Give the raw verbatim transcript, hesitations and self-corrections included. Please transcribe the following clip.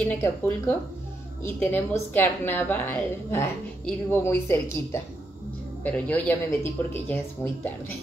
En Acapulco y tenemos carnaval, ah, y vivo muy cerquita, pero yo ya me metí porque ya es muy tarde.